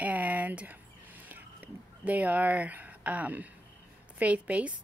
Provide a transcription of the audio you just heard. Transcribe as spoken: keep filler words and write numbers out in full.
And they are um, faith-based.